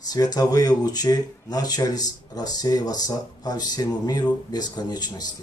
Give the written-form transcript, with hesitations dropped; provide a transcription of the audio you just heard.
Световые лучи начались рассеиваться по всему миру бесконечности.